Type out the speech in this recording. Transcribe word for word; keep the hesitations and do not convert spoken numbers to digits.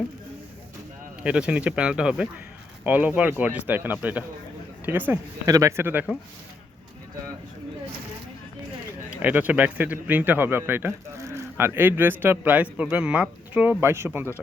এটা হচ্ছে নিচে প্যানেলটা হবে, all over gorgeous. দেখেন আপনি এটা, ঠিক আছে? এটা ব্যাক সাইডে দেখো, এটা হচ্ছে ব্যাক সাইডে প্রিন্টটা হবে আপনার এটা। আর এই ড্রেসটার প্রাইস পড়বে মাত্র বাইশশো পঞ্চাশ টাকা।